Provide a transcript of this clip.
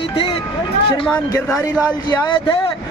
थी, श्रीमान गिरधारी लाल जी आए थे।